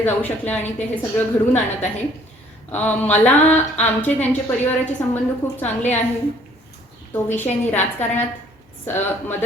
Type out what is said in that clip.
जाऊ शकले आणि ते हे सगळं घडवून आणत आहे. मला आमचे त्यांचे परिवाराचे संबंध खूप चांगले आहे. तो विषय मी राजकारणात मदत.